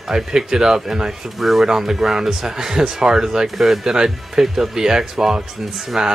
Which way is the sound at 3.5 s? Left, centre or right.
Centre.